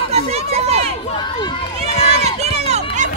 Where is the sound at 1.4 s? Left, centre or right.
Left.